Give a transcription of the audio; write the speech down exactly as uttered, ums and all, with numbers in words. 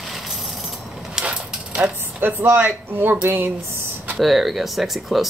That's, that's like more beans. There we go, sexy close.